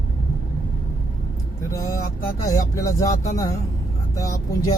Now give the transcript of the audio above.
तर आता काय आपल्याला जाताना आता आपण ज्या